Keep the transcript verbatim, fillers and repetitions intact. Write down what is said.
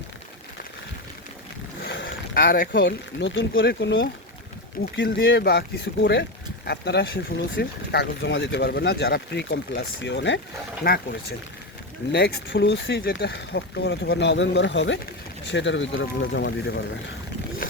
আর এখন নতুন করে কোনো উকিল দিয়ে বা কিছু করে আপনারা সেই ফুলুসির কাগজ জমা দিতে পারবেন না, যারা প্রি কমপ্লাসিওনে না করেছেন। নেক্সট ফুলুসি যেটা অক্টোবর অথবা নভেম্বর হবে, সেটার ভিতরে আপনারা জমা দিতে পারবেন।